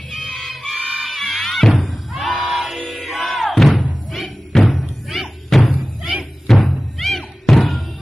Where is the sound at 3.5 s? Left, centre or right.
Centre.